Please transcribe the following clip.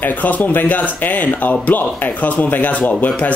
at Crossbone Vanguards and our blog at crossbonevanguards.wordpress.